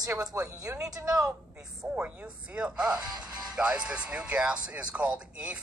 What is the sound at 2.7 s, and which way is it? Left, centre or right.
Speech, centre.